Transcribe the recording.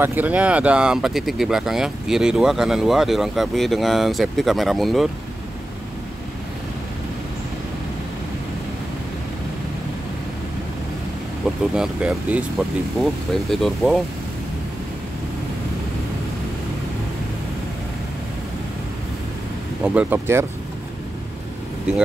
Akhirnya ada 4 titik di belakangnya, kiri 2, kanan 2, dilengkapi dengan safety kamera mundur. Fortuner TRD Sportivo, PNT Turbo. Mobil top chair. Tinggal.